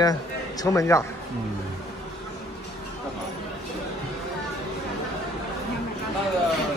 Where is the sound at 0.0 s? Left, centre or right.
Centre.